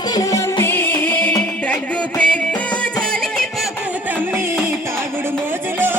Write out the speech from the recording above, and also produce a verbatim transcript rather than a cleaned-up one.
అమ్మి, drug peg జోలికి పోకు తమ్మి, తాగుడు మోజులో.